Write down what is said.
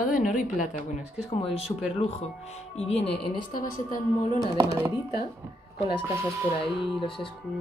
En oro y plata, bueno, es que es como el super lujo. Y viene en esta base tan molona de maderita, con las casas por ahí, los escudos.